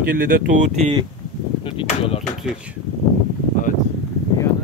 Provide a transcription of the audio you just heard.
Kirli'de tuti. Tutik diyorlar. Tutik. Evet.